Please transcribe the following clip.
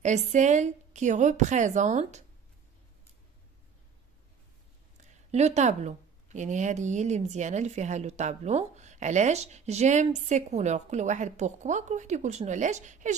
Est celle qui représente le tableau. يعني هذه هي اللي مزيانه اللي فيها le tableau. علاش؟ J'aime ses couleurs. كل واحد pourquoi، كل واحد يقول شنو علاش. حيت.